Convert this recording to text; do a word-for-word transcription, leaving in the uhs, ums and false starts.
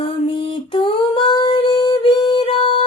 আমি তোমার।